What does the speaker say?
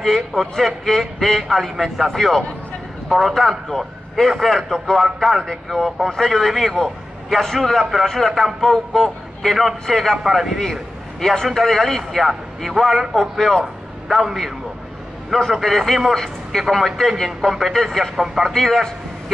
O cheque de alimentación. Por lo tanto, é certo que o alcalde, que o Concello de Vigo, que axuda, pero axuda tan pouco que non chega para vivir. E a Xunta de Galicia, igual ou peor, dá o mismo. Nós o que decimos que como teñen competencias compartidas,